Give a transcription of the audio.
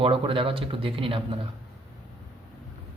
বড় করে দেখাচ্ছি, একটু দেখে নিন আপনারা।